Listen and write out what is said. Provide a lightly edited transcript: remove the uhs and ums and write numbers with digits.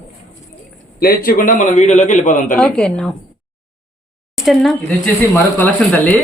Late చేయకుండా మనం వీడియోలోకి వెళ్ళిపోదాం తల్లి. ఓకే అన్న. నెక్స్ట్ అన్న. ఇది వచ్చేసి మరో కలెక్షన్ తల్లి.